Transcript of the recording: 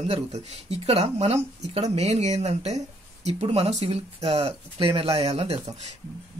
జరుగుతుంది. ఇక్కడ మెయిన్గా ఏంటంటే ఇప్పుడు మనం సివిల్ క్లెయిమ్ ఎలా వేయాలని తెలుస్తాం.